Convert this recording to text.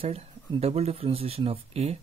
Double differentiation of a.